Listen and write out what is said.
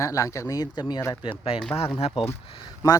หลังจากนี้จะมีอะไรเปลี่ยนแปลงบ้างนะครับผม มา